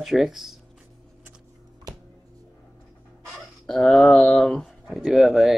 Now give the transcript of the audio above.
Tricks. We do have a